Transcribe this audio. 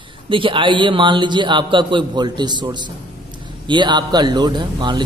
देखिए आइए मान लीजिए आपका कोई वोल्टेज सोर्स है, ये आपका लोड है, मान लीजिए।